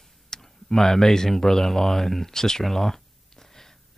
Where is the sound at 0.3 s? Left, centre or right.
Centre.